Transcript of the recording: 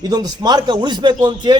ಇದೊಂದು ಸ್ಮಾರಕ ಉಳಿಸಬೇಕು ಅಂತೇಳಿ.